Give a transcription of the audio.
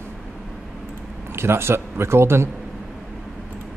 Okay, that's it, recording.